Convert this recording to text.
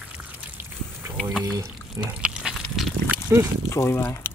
ចុយនេះចុយមក។